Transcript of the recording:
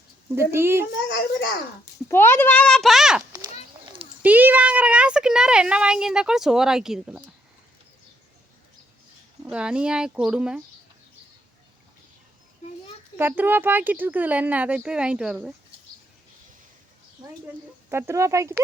இந்த டீ போது, வா வாப்பா. டீ வாங்குற காசுக்கு நேரம் என்ன வாங்கியிருந்தா கூட சோறாக்கி இருக்கலாம். ஒரு அநியாய கொடுமை. 10 ரூபா பாக்கெட் இருக்குதுல்ல, என்ன அதை போய் வாங்கிட்டு வர்றது? 10 ரூபா பாக்கெட்டு.